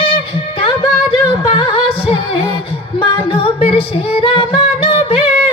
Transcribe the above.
কাবার পাশে, মানবের সেরা মানবের।